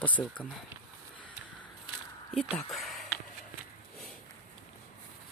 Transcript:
Посилками. І так.